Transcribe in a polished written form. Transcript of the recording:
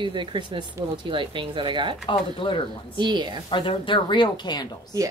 The Christmas little tea light things that I got. Oh, the glitter ones. Yeah. Are they're real candles? Yeah.